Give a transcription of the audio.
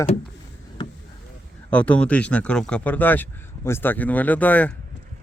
Автоматична коробка передач. Ось так він виглядає.